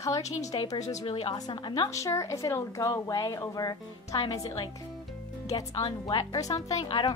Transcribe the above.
Color change diapers was really awesome. I'm not sure if it'll go away over time as it like gets unwet or something. I don't